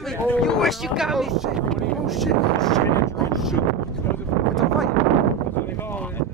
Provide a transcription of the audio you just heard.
You wish you got me. Oh shit! Oh shit! Oh shit! Oh shit! It's a fight.